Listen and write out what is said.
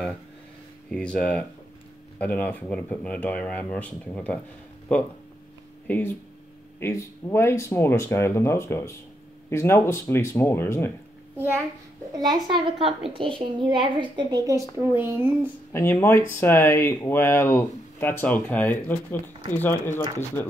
He's I don't know if I'm going to put him in a diorama or something like that. But he's way smaller scale than those guys. He's noticeably smaller, isn't he? Yeah, let's have a competition. Whoever's the biggest wins. And you might say, well, that's okay. Look, he's like his little.